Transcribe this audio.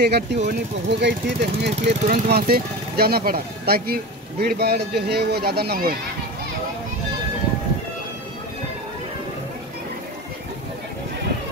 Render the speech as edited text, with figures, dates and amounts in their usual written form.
इकट्ठी हो गई थी, तो हमें इसलिए तुरंत वहाँ से जाना पड़ा ताकि भीड़ भाड़ जो है वो ज़्यादा ना हो।